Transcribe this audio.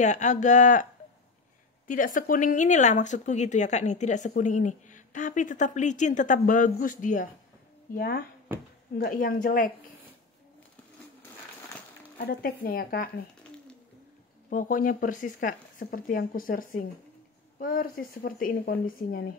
Ya, agak tidak sekuning inilah maksudku gitu ya Kak nih, tidak sekuning ini. Tapi tetap licin, tetap bagus dia. Ya, nggak yang jelek. Ada tagnya ya Kak nih. Pokoknya persis Kak, seperti yang ku searching. Persis seperti ini kondisinya nih.